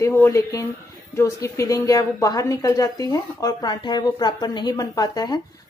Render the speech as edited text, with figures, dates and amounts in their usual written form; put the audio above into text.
हो लेकिन जो उसकी फीलिंग है वो बाहर निकल जाती है और परांठा है वो प्रॉपर नहीं बन पाता है।